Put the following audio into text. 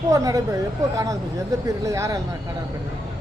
எப்போ காணாத போச்சு? எந்த பீரியடில் யாரால் காணாத போயிட்டு?